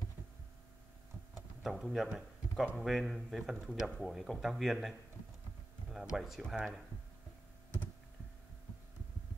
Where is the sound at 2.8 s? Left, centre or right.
Centre.